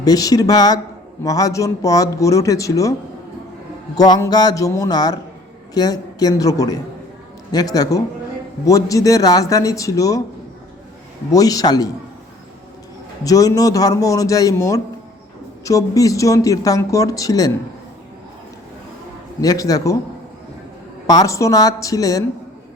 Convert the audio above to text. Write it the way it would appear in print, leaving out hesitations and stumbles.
বেশিরভাগ মহাজনপদ গড়ে উঠেছিল গঙ্গা যমুনার কেন্দ্র করে। নেক্সট দেখো, বজ্জীদের রাজধানী ছিল বৈশালী। জৈন ধর্ম অনুযায়ী মোট 24 জন তীর্থঙ্কর ছিলেন। নেক্সট দেখো, পার্শ্বনাথ ছিলেন।